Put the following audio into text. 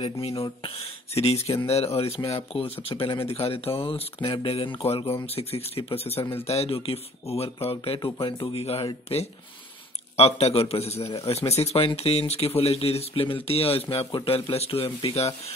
Redmi Note series के अंदर। और इसमें आपको सबसे पहले मैं दिखा देता हूँ, Snapdragon Qualcomm 660 processor मिलता है जो कि ओवरक्लॉक्ड है 2.2 गीगाहर्ट्ज़ पे, octa core processor है। और इसमें 6.3 इंच की full HD display मिलती है और इसमें आपको 12+2 MP का